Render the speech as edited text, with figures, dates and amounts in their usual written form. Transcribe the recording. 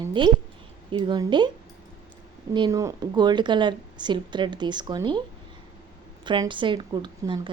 అండి. ఇదిగోండి, నేను gold colour silk thread తీసుకొని ఫ్రంట్ సైడ్ కుడుతున్నాను.